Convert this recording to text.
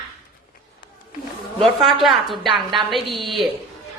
ลดฝ้ากระจุดด่างดำได้ดี